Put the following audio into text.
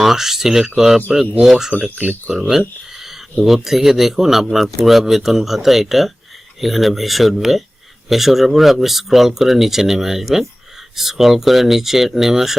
মাস select করার পরে গো অপশনে ক্লিক করবেন। গো থেকে দেখুন আপনার পুরো বেতন ভাতা এটা এখানে ভেসে উঠবে। ভেসে ওঠার পরে আপনি স্ক্রল করে নিচে নেমে আসবেন। স্ক্রল করে নিচে নেমে আসার